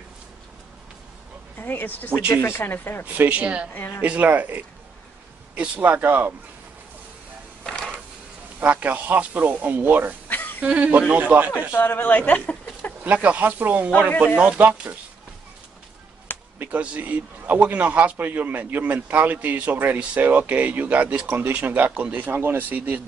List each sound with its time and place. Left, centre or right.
1.6 s speech: left
2.2 s speech: left
3.1 s a man's voice: right
7.6 s a sound: centre
8.5 s a man's voice: right
11.7 s speech: left
13.0 s a man's voice: right
16.5 s a man's voice: right